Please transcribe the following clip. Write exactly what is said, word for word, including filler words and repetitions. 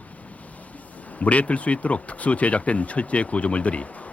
물에 뜰 수 있도록 특수 제작된 철제 구조물들이.